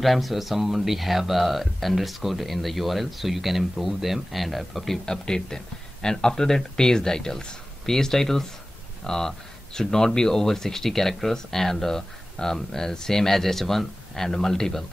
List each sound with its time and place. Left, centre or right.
0.0 s speech: centre
5.0 s speech: centre